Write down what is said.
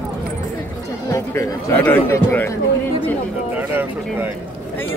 Okay, that I should try. That I have to try.